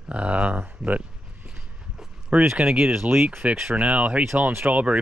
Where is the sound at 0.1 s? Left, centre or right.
Right.